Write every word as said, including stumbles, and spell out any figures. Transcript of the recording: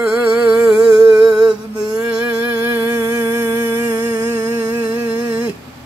With me.